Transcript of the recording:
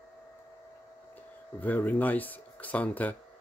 Very nice Xante.